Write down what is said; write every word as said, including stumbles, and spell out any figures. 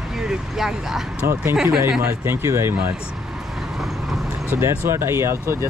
You look younger. Oh, thank you very much. Thank you very much. So that's what I also just.